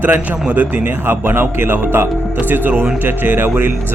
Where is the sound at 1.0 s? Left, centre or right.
Right.